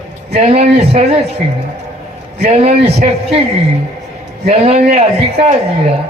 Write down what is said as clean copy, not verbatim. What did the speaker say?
जनांनी सदत केली, जनांनी शक्ती दिली, जनांनी अधिकार दिला.